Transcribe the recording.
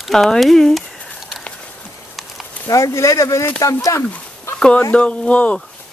Ah oui. Donc il est devenu tam-tam. Kodoro.